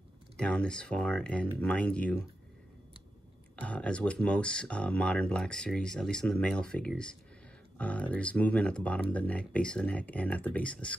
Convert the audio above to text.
Down this far, and mind you, as with most modern Black Series, at least in the male figures, there's movement at the bottom of the neck, base of the neck, and at the base of the